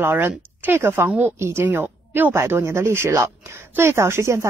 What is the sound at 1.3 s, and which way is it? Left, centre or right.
Speech, right.